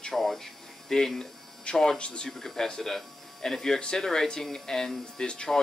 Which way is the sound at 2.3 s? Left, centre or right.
Centre.